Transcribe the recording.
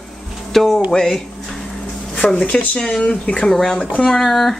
Doorway from the kitchen, you come around the corner.